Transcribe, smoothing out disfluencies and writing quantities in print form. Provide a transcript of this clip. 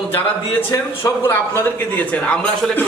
যারা দিয়েছেন সবগুলো আপনাদেরকে দিয়েছেন। আমরা আসলে।